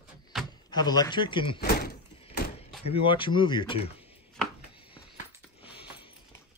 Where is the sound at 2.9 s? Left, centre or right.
Centre.